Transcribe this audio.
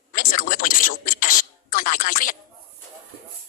Red Circle Workpoint Official. With hash. ก่อนบ่ายคลายเครียด